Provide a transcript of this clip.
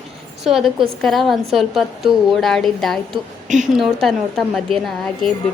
So ಅದಕ್ಕೋಸ್ಕರ ಒಂದು ಸ್ವಲ್ಪ ಹೊತ್ತು ಓಡಾಡಿದ್ದಾಯಿತು. ನೋಡ್ತಾ ನೋಡ್ತಾ ಮಧ್ಯಾಹ್ನ ಹಾಗೆ.